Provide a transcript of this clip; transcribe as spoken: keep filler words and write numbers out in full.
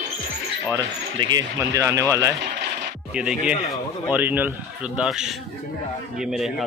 और देखिए मंदिर आने वाला है। ये देखिए ओरिजिनल रुद्राक्ष, ये मेरे हाथ।